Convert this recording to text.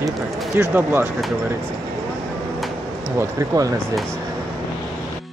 Тихо. Тишь да блажь, как говорится. Вот, прикольно здесь.